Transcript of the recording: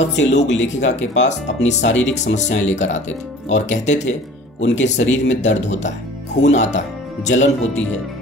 बहुत से लोग लेखिका के पास अपनी शारीरिक समस्याएं लेकर आते थे और कहते थे उनके शरीर में दर्द होता है, खून आता है, जलन होती है।